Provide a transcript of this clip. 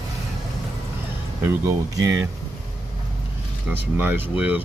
Here we go again. Got some nice wheels.